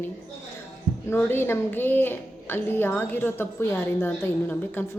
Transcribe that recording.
ನೋಡಿ, ನಮಗೆ ಅಲ್ಲಿ ಆಗಿರೋ ತಪ್ಪು ಯಾರಿಂದ ಅಂತ ಇನ್ನೂ ನಮಗೆ ಕನ್ಫರ್ಮ್.